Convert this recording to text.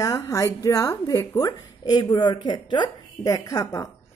Hydra, ভেঁকুৰ এইবোৰৰ ক্ষেত্ৰত দেখা পাওঁ।